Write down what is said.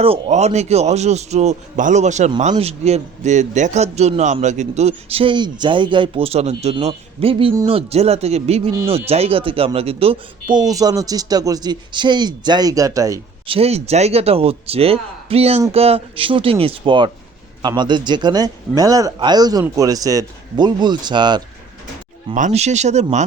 আরও অনেকে অজস্র ভালোবাসার মানুষদের দেখার জন্য আমরা কিন্তু সেই জায়গায় পৌঁছানোর জন্য বিভিন্ন জেলা থেকে, বিভিন্ন জায়গা থেকে আমরা কিন্তু পৌঁছানোর চেষ্টা করছি সেই জায়গাটায়। সেই জায়গাটা হচ্ছে প্রিয়াঙ্কা শুটিং স্পট, আমাদের যেখানে মেলার আয়োজন করেছেন বুলবুল স্যার। মানুষের সাথে।